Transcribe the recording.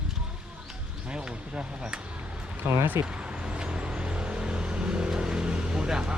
没有，我不知道เท่าไหร่ 250 กูด่า。